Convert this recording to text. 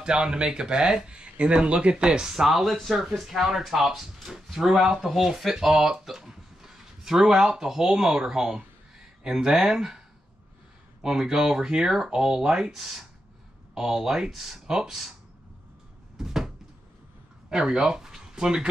Down to make a bed. And then look at this, solid surface countertops throughout the whole motorhome. And then when we go over here, all lights, all lights, oops. There we go. When we go